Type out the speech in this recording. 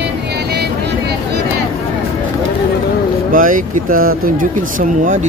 Baik, kita tunjukin semua di